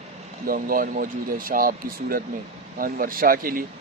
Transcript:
Long on मौजूद है शाहब की सूरत में अनवर शाह के लिए।